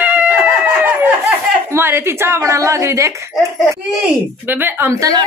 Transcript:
म्हारे ती चाय बनाण लाग रही, देख। बेबे, हम तो